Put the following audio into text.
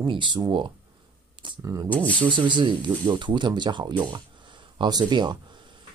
米苏哦，卢米苏是不是有图腾比较好用啊？好，随便啊。